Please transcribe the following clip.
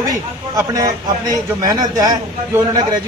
भी अपनी जो मेहनत है, जो उन्होंने ग्रेजुएशन।